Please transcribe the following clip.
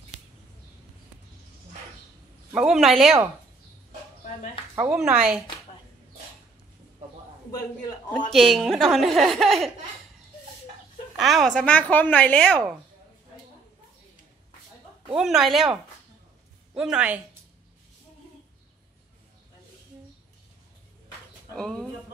มาอุ้มหน่อยเร็ว ไปไหม เขาอุ้มหน่อย เบิ่งทีละ มันเก่ง มันอ่อน เอาสมาคมหน่อยเร็ว อุ้มหน่อยเร็ว อุ้มหน่อย โอ้